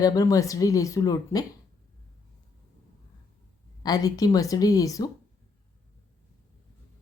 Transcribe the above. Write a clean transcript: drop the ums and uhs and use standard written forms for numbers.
બરાબર મસળી લઈશું લોટને. આ રીતથી મસળી દઈશું.